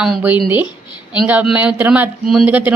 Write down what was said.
పోయింది. ఇంకా మేము ముందుగా.